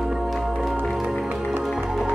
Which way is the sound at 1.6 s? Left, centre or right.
Centre.